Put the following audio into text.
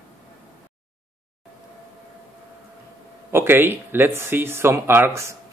Okay, let's see some arcs